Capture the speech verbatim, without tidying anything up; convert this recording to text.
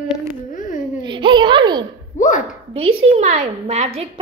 Hey, honey. What? Do you see my magic?